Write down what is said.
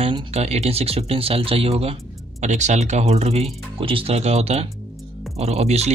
का 18615 सेल चाहिए होगा और एक सेल का होल्डर भी कुछ इस तरह का होता है। और ऑब्वियसली।